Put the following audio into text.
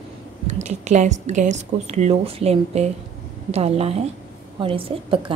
Gas को slow flame पे डालना है और इसे पकाना।